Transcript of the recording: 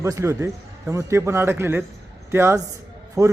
बसले होते, त्यामुळे ते पण अडकलेले आहेत. ते आज फोर.